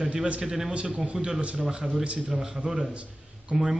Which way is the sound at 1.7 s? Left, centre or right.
Right.